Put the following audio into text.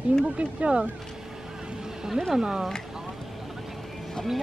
インボケしちゃう。ダメだな。